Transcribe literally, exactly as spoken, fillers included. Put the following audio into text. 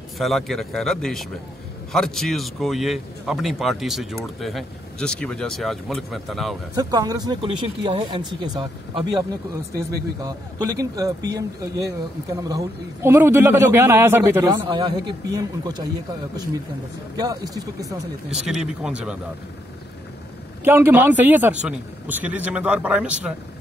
फैला के रखा है ना देश में, हर चीज को ये अपनी पार्टी से जोड़ते हैं, जिसकी वजह से आज मुल्क में तनाव है। सर, कांग्रेस ने कोलिशन किया है एनसी के साथ, अभी आपने स्टेज पे भी कहा तो, लेकिन पीएम ये क्या नाम राहुल उमर अब्दुल्ला का जो बयान आया सर, भीतर बयान आया है कि पीएम उनको चाहिए कश्मीर के अंदर, क्या इस चीज को किस तरह से लेते हैं? इसके लिए भी कौन जिम्मेदार है? क्या उनकी मांग सही है सर? सुनिए, उसके लिए जिम्मेदार प्राइम मिनिस्टर है।